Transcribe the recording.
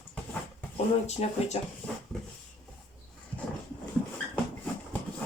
Onun içine koyacağım.